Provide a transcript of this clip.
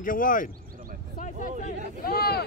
Get wide.